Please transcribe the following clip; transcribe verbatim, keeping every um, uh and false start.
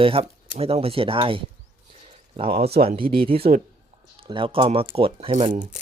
เลยครับ ไม่ต้องไปเสียดาย เราเอาส่วนที่ดีที่สุด แล้วก็มากดให้มัน